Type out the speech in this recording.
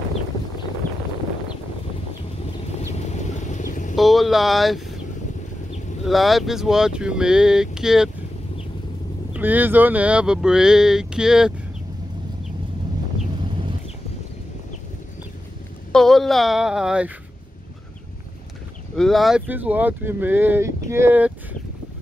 Oh, life, life is what you make it. Please don't ever break it. Oh, life, life is what we make it.